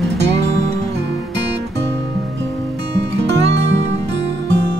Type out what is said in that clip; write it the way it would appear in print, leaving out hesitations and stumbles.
(no speech)